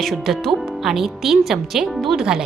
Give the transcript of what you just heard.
शुद्ध तूप आणि 3 चमचे दूध घालायचे.